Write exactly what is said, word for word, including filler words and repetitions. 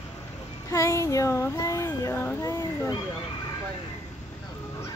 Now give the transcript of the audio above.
Hay yo, hay yo, hay yo.